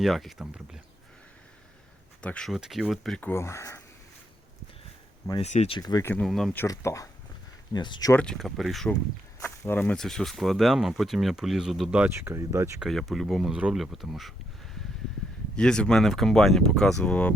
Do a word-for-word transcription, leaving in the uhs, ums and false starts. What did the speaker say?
Ніяких там проблем. Так що такий от прикол. Моїсейчик викинув нам чорта. Ні, з чортика перейшов. Зараз ми це все складемо, а потім я полізу до датчика, і датчика я по-любому зроблю, тому що є в мене в комбайні, показувала.